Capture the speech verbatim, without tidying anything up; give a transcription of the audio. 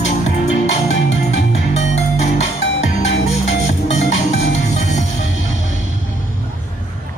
(no speech)